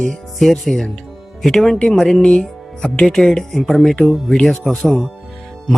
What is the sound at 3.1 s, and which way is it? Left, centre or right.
Speech, centre.